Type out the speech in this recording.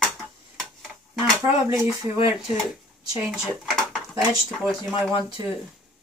Now probably if you were to change vegetables, you might want to